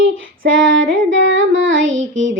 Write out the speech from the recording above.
శారదామాయికి.